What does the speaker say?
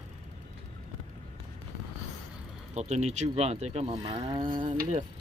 Thaum twg nws tsis run ces koj mam mam liaj.